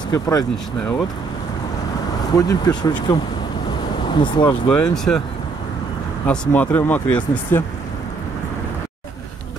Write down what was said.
Праздничная. Вот. Ходим пешочком, наслаждаемся, осматриваем окрестности.